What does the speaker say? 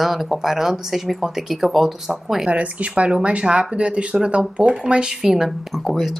E comparando, vocês me contem aqui que eu volto só com ele. Parece que espalhou mais rápido e a textura tá um pouco mais fina. A cobertura.